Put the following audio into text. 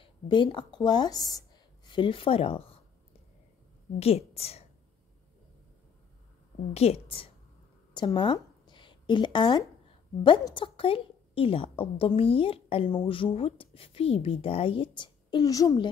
بين أقواس في الفراغ. Get، get. تمام. الآن بنتقل إلى الضمير الموجود في بداية الجملة.